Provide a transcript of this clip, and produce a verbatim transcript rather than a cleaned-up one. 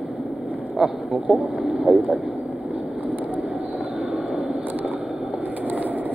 あ、向こうはいはい。